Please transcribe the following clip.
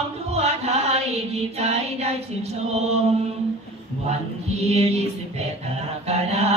ทั่วไทยดีใจได้ชื่นชม วันที่ 28 กรกฎา